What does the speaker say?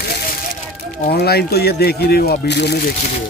Online तो ये देख ही रहे हो आप, वीडियो में देख ही रहे हो।